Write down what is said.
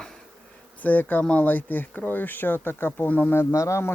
Це яка мала йти кроюща, така повномедна рамочка.